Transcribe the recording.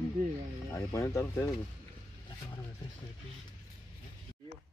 Ahí pueden estar ustedes, pues.